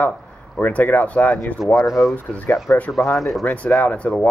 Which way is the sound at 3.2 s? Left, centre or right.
Centre.